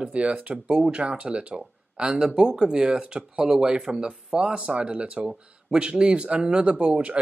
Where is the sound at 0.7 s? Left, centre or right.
Centre.